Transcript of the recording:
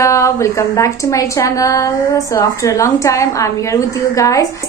Welcome back to my channel. So after a long time, I'm here with you guys.